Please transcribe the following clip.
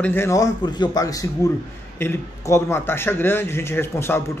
Porque o PagSeguro ele cobra uma taxa grande, a gente é responsável por